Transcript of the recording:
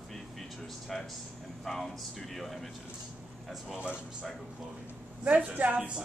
Features text and found studio images, as well as recycled clothing, That's such as pieces.